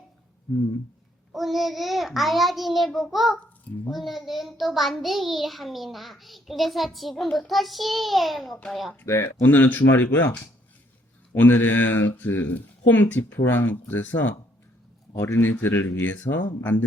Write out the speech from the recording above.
오늘은 알라딘을 보고 오늘은 또 만들기를 합니다. 그래서 지금부터 시리얼 먹어요. 네, 오늘은 주말이고요. 오늘은 그 홈디포라는 곳에서 어린이들을 위해서 만든.